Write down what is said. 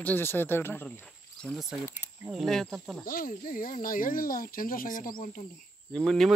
Changes ಆಗೈತೆ ಹೇಳ್ರಿ. Changes ಆಗೈತೆ, ಇಲ್ಲೇ ಹೇಳ್ತಲ್ಲ. ನಾ ಹೇಳಿಲ್ಲ ಚೇಂಜಸ್ ಆಗೈತಪ್ಪ ಅಂತಂದು. ನಿಮಗೆ.